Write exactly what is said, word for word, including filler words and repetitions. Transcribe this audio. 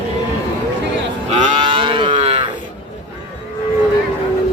পনেরো।